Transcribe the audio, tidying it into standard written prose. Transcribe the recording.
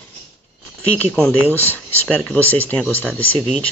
Fique com Deus, espero que vocês tenham gostado desse vídeo.